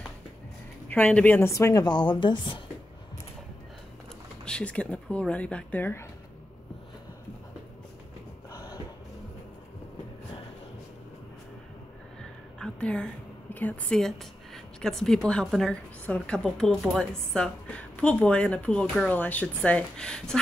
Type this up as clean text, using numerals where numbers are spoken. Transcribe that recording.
Trying to be in the swing of all of this. She's getting the pool ready back there. Out there, you can't see it. She's got some people helping her, so a couple pool boys, so pool boy and a pool girl, I should say. So.